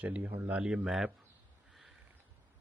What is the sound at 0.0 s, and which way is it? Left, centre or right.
Speech, right.